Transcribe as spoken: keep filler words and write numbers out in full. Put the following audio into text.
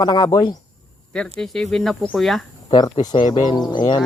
Ka na nga, boy? thirty-seven na po, kuya. thirty-seven. Ayan.